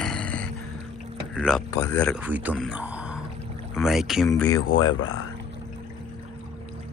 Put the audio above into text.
ラッパで誰か吹いとんな。Making me forever.